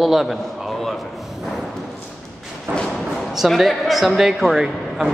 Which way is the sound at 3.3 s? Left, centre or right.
Centre.